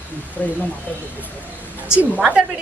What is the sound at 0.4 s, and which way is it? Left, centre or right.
Speech, left.